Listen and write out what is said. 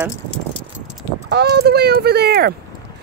All the way over there.